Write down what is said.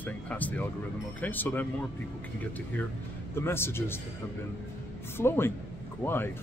Thing past the algorithm, okay, so that more people can get to hear the messages that have been flowing. Kwai.